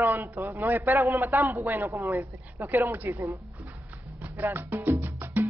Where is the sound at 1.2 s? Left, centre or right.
Right.